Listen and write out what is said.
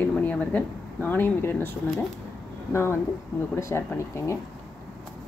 வேலுமணி அவர்கள் நாணயம் விகடனில் சொன்னதை நான் வந்து உங்கள் கூட ஷேர் பண்ணிக்கிட்டேங்க.